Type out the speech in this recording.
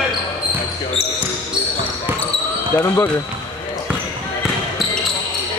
Devin Booker.